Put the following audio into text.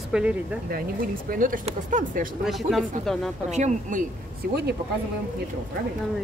Спойлерить, да? Да, не будем спойлерить. Но это что только станция, что Значит, нам туда направо. Вообще мы сегодня показываем метро, правильно? Нам.